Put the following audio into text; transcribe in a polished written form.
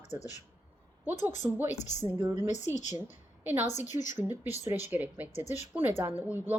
Botoksun bu etkisinin görülmesi için en az 2-3 günlük bir süreç gerekmektedir. Bu nedenle uygulama